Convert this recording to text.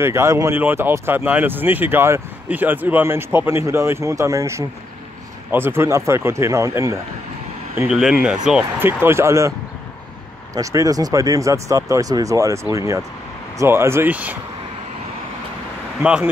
Egal, wo man die Leute auftreibt. Nein, es ist nicht egal. Ich als Übermensch poppe nicht mit irgendwelchen Untermenschen. Aus dem gefüllten Abfallcontainer und Ende. Im Gelände. So, fickt euch alle. Na, spätestens bei dem Satz, da habt ihr euch sowieso alles ruiniert. So, also ich mache